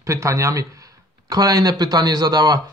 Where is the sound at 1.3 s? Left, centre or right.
Right.